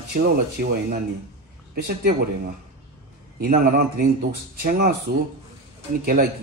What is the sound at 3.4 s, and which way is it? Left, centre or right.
A man's voice, right.